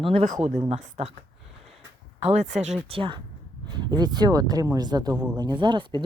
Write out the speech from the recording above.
Ну, не виходить у нас так. Але це життя. І від цього отримуєш задоволення. Зараз піду.